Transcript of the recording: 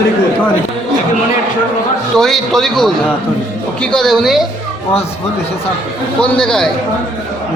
তহিদ তরিকুল। ও কি করে উনি? পুলিশে চাকরি। কোন জায়গায়?